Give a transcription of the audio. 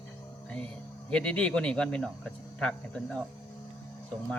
ให้เฮ็ดดีๆกว่านี้ก่อนพี่น้องก็สิทักให้เพิ่นเอา ส่งมา